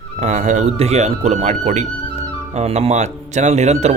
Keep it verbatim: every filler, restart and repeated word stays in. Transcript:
ಆ, ಹುದ್ದೆಗೆ ಅನುಕೂಲ ಮಾಡಿಕೊಡಿ. ಆ, ನಮ್ಮ ಚಾನಲ್ ನಿರಂತರ.